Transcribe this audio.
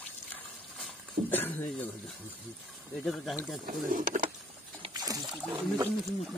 Etu.